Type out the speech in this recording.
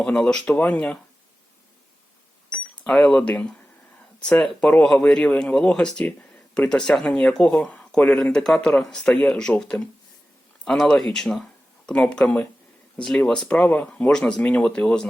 Налаштування AL1. Це пороговий рівень вологості, при досягненні якого колір індикатора стає жовтим. Аналогічно, кнопками зліва, справа можна змінювати його значення.